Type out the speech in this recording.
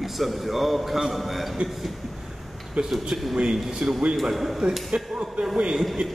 Subject to all kind of madness. Especially chicken wings. You see the wings like, what the hell is that wing?